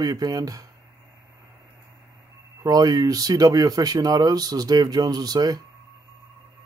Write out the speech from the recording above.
Panned. For all you CW aficionados, as Dave Jones would say.